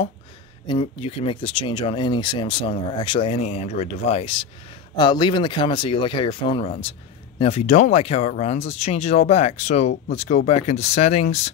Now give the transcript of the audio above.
And you can make this change on any Samsung or actually any Android device. Leave in the comments that you like how your phone runs. Now, if you don't like how it runs, let's change it all back. So let's go back into settings.